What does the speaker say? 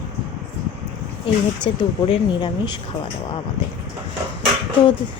এই হচ্ছে দুপুরের নিরামিষ খাওয়া দাওয়া আমাদের। তো।